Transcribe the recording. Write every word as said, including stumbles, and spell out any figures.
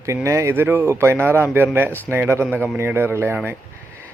പിന്നെ ഇതൊരു പതിനാറ് ആമ്പിയറിന്റെ സ്നൈഡർ എന്ന കമ്പനിയുടെ റിലേ ആണ്.